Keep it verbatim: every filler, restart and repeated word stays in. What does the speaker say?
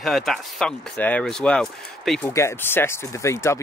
Heard that thunk there as well. People get obsessed with the V W.